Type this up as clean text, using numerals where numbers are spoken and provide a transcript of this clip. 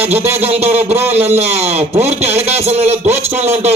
ಜೊತೆ ಇದ್ದಂಥವ್ರೊಬ್ರು ನನ್ನ ಪೂರ್ತಿ ಹಣಕಾಸನ್ನೆಲ್ಲ ದೋಚ್ಕೊಂಡು.